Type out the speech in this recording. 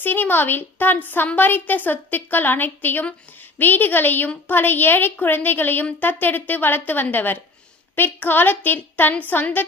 சினிமாவில் தான் சம்பாதித்த சொத்துக்கள் அனைத்தையும் வீடுகளையும் பல ஏழை குழந்தைகளையும் தத்தெடுத்து வளர்த்து வந்தவர். பிற்காலத்தில் தன் சொந்த